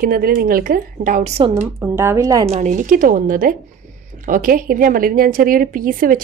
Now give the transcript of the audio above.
ക്കുന്നതിൽ നിങ്ങൾക്ക് ഡൗട്ട്സ് ഒന്നും ഉണ്ടാവില്ല എന്നാണ് എനിക്ക് തോന്നുന്നത്. ഓക്കെ, ഇത് ഞാൻ പറഞ്ഞത്, ഇത് ഞാൻ ചെറിയൊരു പീസ് വെച്ച്.